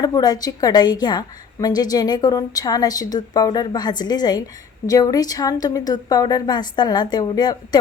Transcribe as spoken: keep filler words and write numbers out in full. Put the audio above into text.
बुडाची कढई घ्या, म्हणजे जेणेकरून छान अशी दूध पावडर भाजली जाईल. जेवढी छान तुम्ही दूध पावडर भाजताल ना तेवढ्या.